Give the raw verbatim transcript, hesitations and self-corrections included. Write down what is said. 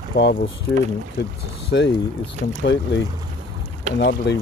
Bible student could see is completely and utterly